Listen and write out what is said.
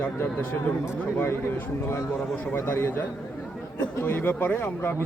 যার যার দেশের জন্য সবাই শূন্য লাইন বরাবর সবাই দাঁড়িয়ে যায়। তো এই ব্যাপারে আমরা।